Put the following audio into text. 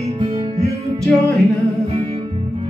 You join us.